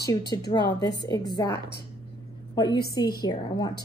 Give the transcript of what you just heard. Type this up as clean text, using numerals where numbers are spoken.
You to draw this exact, what you see here. I want